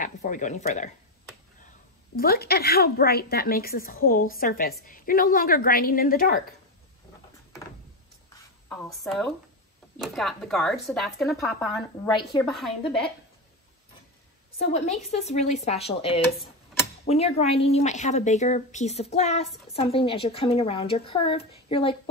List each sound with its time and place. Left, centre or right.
0.0 s speech: left
2.1 s a woman's voice: left
8.6 s speech: centre
14.7 s speech: left